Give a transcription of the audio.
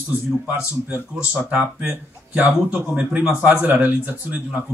Svilupparsi un percorso a tappe che ha avuto come prima fase la realizzazione di una